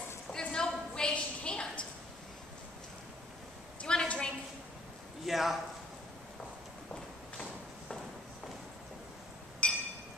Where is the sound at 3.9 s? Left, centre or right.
Centre.